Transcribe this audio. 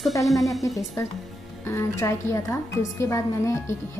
तो पहले मैंने अपने फेस पर ट्राई किया था, फिर उसके बाद मैंने एक